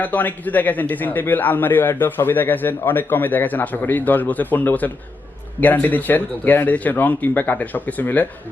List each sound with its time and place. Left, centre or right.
0.0 s a man's voice: left